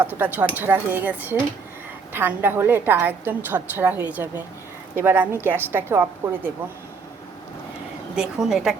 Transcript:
কতটা ঝরঝরা হয়ে গেছে। ঠান্ডা হলে এটা একদম ঝরঝরা হয়ে যাবে। এবার আমি গ্যাসটাকে অফ করে দেব। দেখুন এটা।